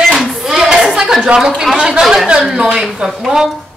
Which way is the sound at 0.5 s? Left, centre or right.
Centre.